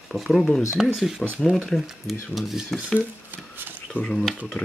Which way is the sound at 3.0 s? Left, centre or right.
Right.